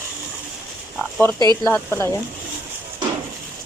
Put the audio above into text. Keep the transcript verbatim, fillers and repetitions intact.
Ah, forty-eight lahat pala yan.